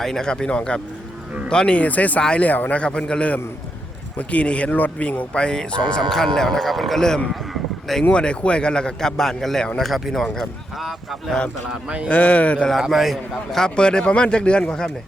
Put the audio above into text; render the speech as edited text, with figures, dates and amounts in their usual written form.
นะครับ พี่น้องครับ ตอนนี้สายๆแล้วนะครับ เพิ่นก็เริ่ม เมื่อกี้นี่เห็นรถวิ่งออกไปสองสามคันแล้วนะครับเพิ่นก็เริ่มได้งัวได้ควายกันแล้วก็กลับบ้านกันแล้วนะครับ พี่น้องครับ ครับกลับแล้วตลาดไม่ เออตลาดใหม่ครับเปิดได้ประมาณจักเดือนกว่าครับเนี่ย